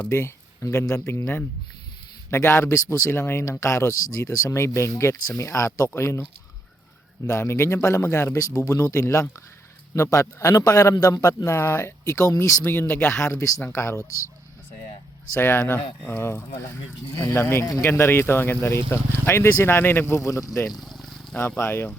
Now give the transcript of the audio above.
Grabe, ang gandang tingnan. Nag-harvest po sila ngayon ng carrots dito sa may Benguet, sa may Atok. Ayun, oh. Ang dami. Ganyan pala mag-harvest, bubunutin lang. No, Pat? Ano pakiramdam, Pat, na ikaw mismo yung nag-harvest ng carrots? Masaya. Saya, no? Oo. Malamig. Ang lamig. Ang ganda rito, ang ganda rito. Ay, hindi, si nanay nagbubunot din. Nakapayong.